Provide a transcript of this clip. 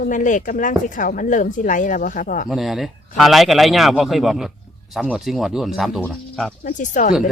แม่นเลขกำลังสิเขามันเริ่มสิไหลแล้วบ่คะพ่อ บ่แน่เด้ ถ้าไล่ก็ไล่ยาวพ่อเคยบอก สามงวดสี่งวดอยู่อันสามตัวนะ มันสิสอน เคลื่อนไป